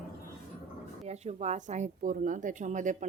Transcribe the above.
हे असे वास आहेत पूर्ण, त्याच्यामध्ये पण.